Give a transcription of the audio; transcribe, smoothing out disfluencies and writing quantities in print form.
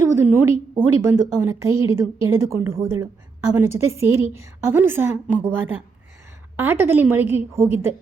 ಇರುವುದು ನೋಡಿ ಓಡಿ ಬಂದು ಅವನ ಕೈ ಹಿಡಿದು ಎಳೆದುಕೊಂಡು ಹೋದಳು. ಅವನ ಜೊತೆ ಸೇರಿ ಅವನು ಸಹ ಮಗುವಾದ. ಆಟದಲ್ಲಿ ಮಳಗಿ ಹೋಗಿದ್ದ.